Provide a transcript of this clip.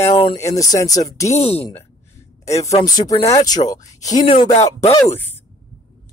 In the sense of Dean from Supernatural. He knew about both.